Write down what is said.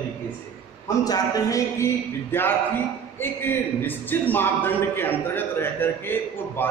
तरीके से। हम चाहते हैं कि विद्यार्थी एक निश्चित मापदंड के अंतर्गत रह करके और।